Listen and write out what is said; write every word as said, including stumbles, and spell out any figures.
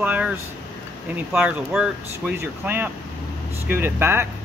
Pliers, any pliers will work. Squeeze your clamp, scoot it back.